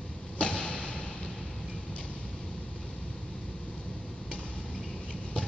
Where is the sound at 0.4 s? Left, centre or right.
Left.